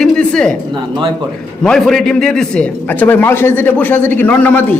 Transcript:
ডিম দিছে? না, 9 পরে। 9 পরে ডিম দিয়ে দিছে। আচ্ছা ভাই, মালসাই যেটা বসে আছে এটা কি নর না মাদি?